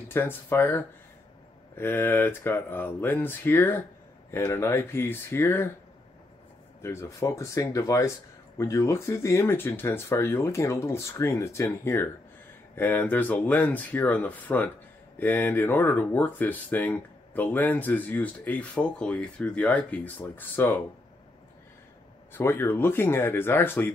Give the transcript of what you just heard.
Intensifier. It's got a lens here and an eyepiece here. There's a focusing device. When you look through the image intensifier, you're looking at a little screen that's in here. And there's a lens here on the front. And in order to work this thing, the lens is used afocally through the eyepiece, like so. So what you're looking at is actually